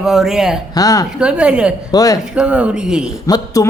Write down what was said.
बावऱ्या. पुष्कळ पाहिलं. होय. पुष्कळ बावरी गेली. मग.